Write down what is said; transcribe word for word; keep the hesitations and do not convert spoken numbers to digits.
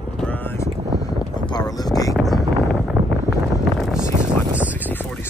Drive, no power lift gate. Seats is like a sixty forty.